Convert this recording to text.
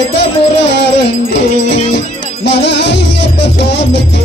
మురారండి మన అయ్యప్ప స్వామికి.